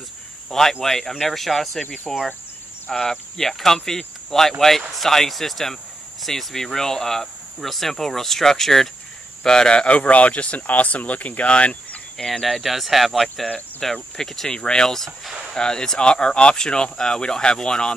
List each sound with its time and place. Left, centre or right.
0.5 s speech: centre
9.9 s speech: left
12.2 s speech: centre